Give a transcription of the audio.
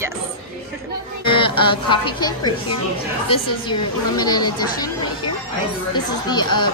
Yes. Coffee cake right here. This is your limited edition right here. This is the